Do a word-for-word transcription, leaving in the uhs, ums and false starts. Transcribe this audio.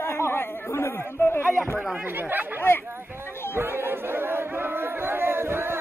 सबै आउँछन् त्यहाँ।